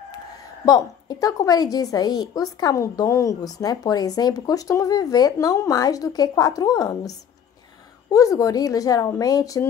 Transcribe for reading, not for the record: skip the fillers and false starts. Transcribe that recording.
Bom, então como ele diz aí, os camundongos, né, por exemplo, costumam viver não mais do que 4 anos. Os gorilas geralmente